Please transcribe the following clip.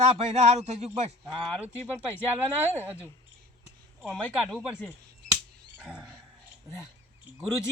આ ભાઈને સારું થઈ ગયું બસ. સારું થયું, પણ પૈસા આલવાના હે ને હજુ ઓમાંય કાઢવું પડશે. ગુરુજી.